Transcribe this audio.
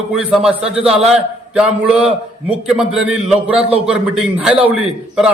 कोळी समाज सज्ज झालाय. त्यामुळं मुख्यमंत्र्यांनी लवकरात लवकर मिटिंग नाही लावली तर.